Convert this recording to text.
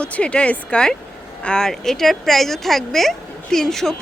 হচ্ছে এটা স্কার্ট, আর এটার প্রাইসও থাকবে 300।